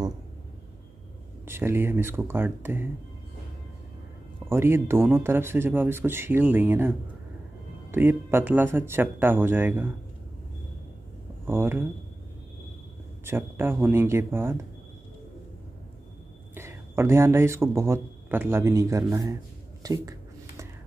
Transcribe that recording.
चलिए हम इसको काटते हैं। और ये दोनों तरफ से जब आप इसको छील देंगे ना तो ये पतला सा चपटा हो जाएगा। और चपटा होने के बाद, और ध्यान रहे इसको बहुत पतला भी नहीं करना है, ठीक।